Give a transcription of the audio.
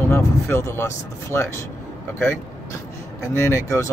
Not fulfill the lust of the flesh. Okay? And then it goes